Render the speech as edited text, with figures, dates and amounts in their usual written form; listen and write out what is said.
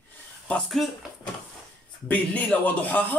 Parce que بين ليلة وضحاها.